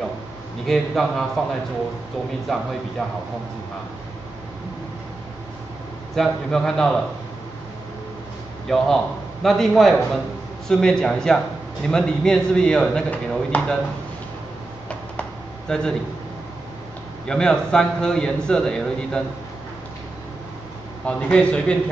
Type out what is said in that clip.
你可以让它放在桌面上，会比较好控制它。这样有没有看到了？有哈。那另外我们顺便讲一下，你们里面是不是也有那个 LED 灯？在这里有没有3颗颜色的 LED 灯？好，你可以随便挑。